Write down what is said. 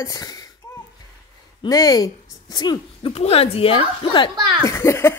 Nee, see, you put hand here. Look at.